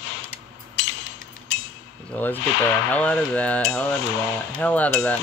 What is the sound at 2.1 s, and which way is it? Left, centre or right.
Speech, centre.